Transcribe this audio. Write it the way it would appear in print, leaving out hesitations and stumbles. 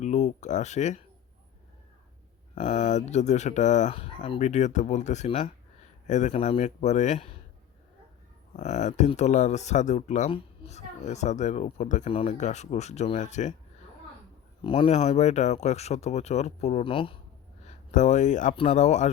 লোক আসে, যদিও সেটা আমি ভিডিওতে বলতেছি না। এই দেখেন আমি একবারে তিনতলার ছাদে উঠলাম। ছাদের উপর দেখেন অনেক ঘাস ঘুষ জমে আছে। মনে হয় বাড়িটা কয়েক শত বছর পুরনো। তাই আপনারাও।